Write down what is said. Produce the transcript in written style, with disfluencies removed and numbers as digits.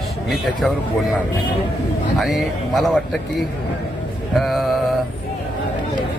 मी त्याच्यावर बोलणार नाही. आणि मला वाटतं की